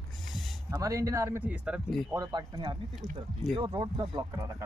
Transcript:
हमारी Indian army थी इस तरफ थी और पाकिस्तानी आर्मी थी उस तरफ थी। तो रोड पूरा ब्लॉक करा रखा।